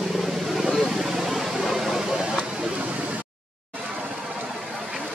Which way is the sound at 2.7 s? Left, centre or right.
Right.